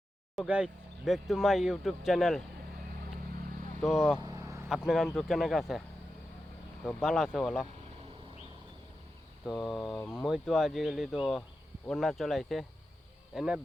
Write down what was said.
Guys, back to my YouTube channel. To apni khan to keneka ase? To bhal ase hola. To moi to ajikali to Arunachal aise. Ene.